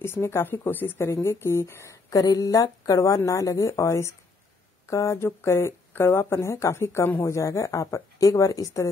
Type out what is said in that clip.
इसमें काफ़ी कोशिश करेंगे कि करेला कड़वा ना लगे और इसका जो कड़वापन है काफ़ी कम हो जाएगा। आप एक बार इस तरह।